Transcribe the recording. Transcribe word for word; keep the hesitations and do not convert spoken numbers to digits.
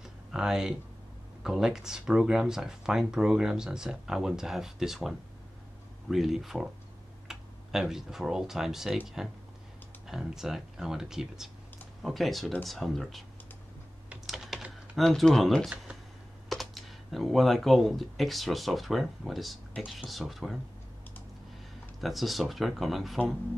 I collect programs, I find programs and say I want to have this one really for every for all time's sake, huh? And uh, I want to keep it. Okay, so that's hundred. And then two hundred. And what I call the extra software. What is extra software? That's a software coming from